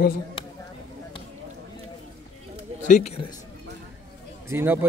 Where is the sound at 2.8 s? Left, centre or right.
Left.